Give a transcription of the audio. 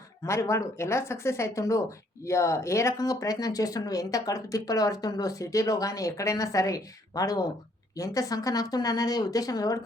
మరి వాడు ఎలా సక్సెస్ అవుతుండో, ఏ రకంగా ప్రయత్నం చేస్తుండో, ఎంత కడుపు తిప్పలు పడుతుండో సిటీలో కానీ ఎక్కడైనా సరే వాడు ఎంత సంకనాకుతుండు అనేది ఉద్దేశం ఎవరికి.